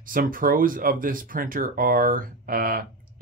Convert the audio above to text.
Some pros of this printer are